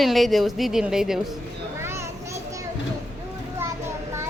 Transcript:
લઈ દેવું, દીદીને લઈ દેવું.